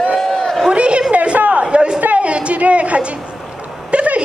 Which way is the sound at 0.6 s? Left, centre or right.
Right.